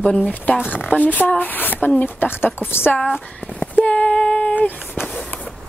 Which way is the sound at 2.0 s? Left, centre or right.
Left.